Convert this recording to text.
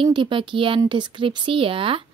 Di bagian deskripsi ya.